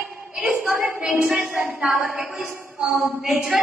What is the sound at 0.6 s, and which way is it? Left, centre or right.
Speech, right.